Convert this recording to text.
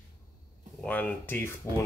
1 teaspoon.